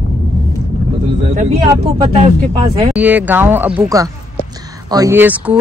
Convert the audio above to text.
मतलब तभी आपको पता है उसके पास है। ये गांव अब्बू का और ये स्कूल।